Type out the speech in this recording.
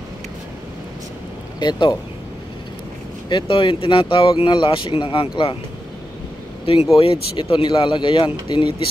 Ito yung tinatawag na lashing ng angkla. Tuwing voyage, ito nilalagay yan. Tinitis.